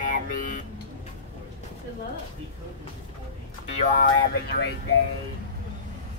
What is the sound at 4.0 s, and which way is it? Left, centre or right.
Speech, left.